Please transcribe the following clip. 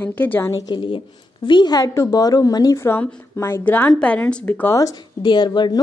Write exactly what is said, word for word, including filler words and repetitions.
के जाने के लिए। We had to borrow money from my grandparents because there were no.